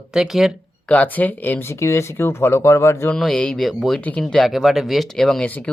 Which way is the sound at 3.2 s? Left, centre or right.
Centre.